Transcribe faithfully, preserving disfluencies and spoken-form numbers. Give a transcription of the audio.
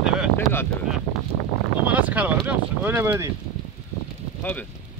T V, evet. Tek A T V. Evet. Ama nasıl kar var biliyor musun? Öyle böyle değil. Tabii.